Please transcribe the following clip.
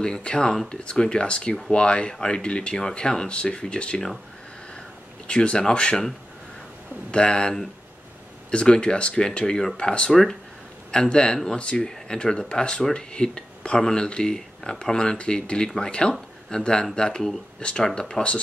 Account, it's going to ask you why are you deleting your account. So if you just choose an option, then it's going to ask you enter your password, and then once you enter the password, hit permanently delete my account, and then that will start the process.